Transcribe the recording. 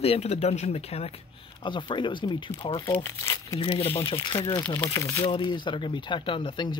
The Enter the Dungeon mechanic, I was afraid it was going to be too powerful because you're going to get a bunch of triggers and a bunch of abilities that are going to be tacked on to things.